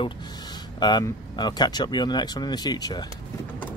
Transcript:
And I'll catch up with you on the next one in the future.